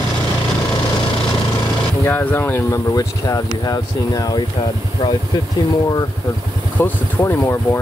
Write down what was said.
And guys, I don't even remember which calves you have seen now. We've had probably 15 more or close to 20 more born.